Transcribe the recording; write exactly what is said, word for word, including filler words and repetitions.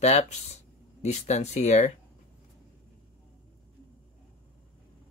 Steps, distance here.